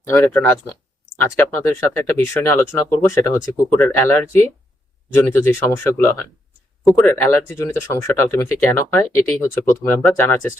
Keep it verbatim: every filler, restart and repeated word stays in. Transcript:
আমি ডক্টর নাজমুল। আজকে আপনাদের সাথে একটা বিষয় নিয়ে আলোচনা করব, সেটা হচ্ছে কুকুরের অ্যালার্জি জনিত যে সমস্যাগুলো হয়। কুকুরের অ্যালার্জি জনিত সমস্যাটা আলটিমেটলি কেন হয়, এটাই হচ্ছে প্রথমে আমরা জানার চেষ্টা।